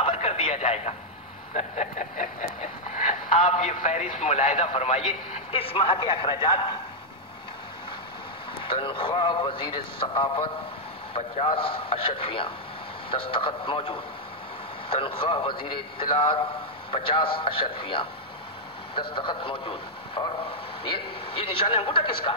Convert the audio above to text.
कर दिया जाएगा। आप ये फहरिस्त मुलाहिजा फरमाइए इस माह के अखराजात की। तनख्वाह वजीर सकाफत 50 अशरफियाँ, दस्तखत मौजूद। तनख्वाह वजीर इत्तलाआत 50 अशरफियाँ, दस्तखत मौजूद। और ये निशान अंगूठा किसका?